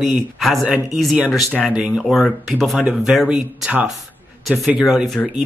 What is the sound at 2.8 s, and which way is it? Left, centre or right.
Speech, centre.